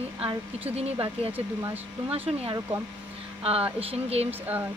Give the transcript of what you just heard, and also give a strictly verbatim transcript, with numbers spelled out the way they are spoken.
আর কিছুদিনই বাকি আছে, দু মাস, দু মাসও নেই, আরও কম, এশিয়ান গেমস।